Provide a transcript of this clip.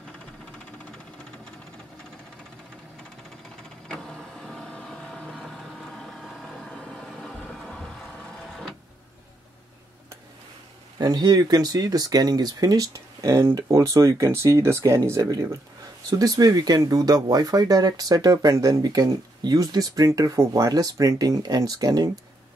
And here you can see the scanning is finished, and also you can see the scan is available. So this way we can do the Wi-Fi direct setup, and then we can use this printer for wireless printing and scanning.